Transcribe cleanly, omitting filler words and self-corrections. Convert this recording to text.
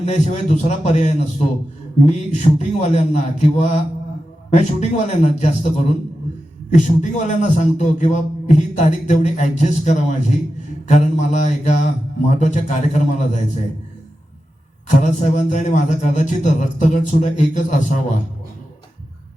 म्हणण्याशिवाय दुसरा पर्याय नसतो. मी शूटिंगवाल्यांना किंवा म्हणजे शूटिंगवाल्यांना जास्त करून की शूटिंगवाल्यांना सांगतो की बा ही तारीख तेवढी ॲडजस्ट करा माझी, कारण मला एका महत्त्वाच्या कार्यक्रमाला जायचं आहे. खरात साहेबांचा आणि माझा कदाचित रक्तगट सुद्धा एकच असावा.